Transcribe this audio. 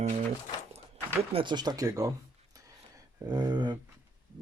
Wytnę coś takiego.